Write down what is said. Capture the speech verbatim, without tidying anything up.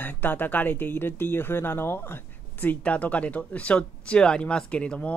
叩かれているっていう風なの、ツイッターとかでとしょっちゅうありますけれども。